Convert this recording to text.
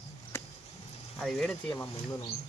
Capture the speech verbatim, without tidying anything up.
అది వేడి చేయమ్మా ముందు నువ్వు.